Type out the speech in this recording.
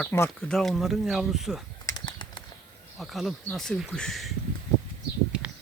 Çakmaklı da onların yavrusu. Bakalım nasıl bir kuş.